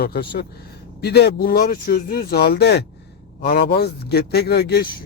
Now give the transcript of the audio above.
Arkadaşlar. Bir de bunları çözdüğünüz halde arabanız tekrar geç.